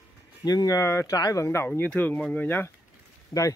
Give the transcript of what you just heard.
Nhưng trái vẫn đậu như thường mọi người nhá. Đây.